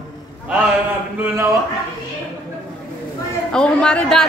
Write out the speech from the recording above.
और हमारे दादा।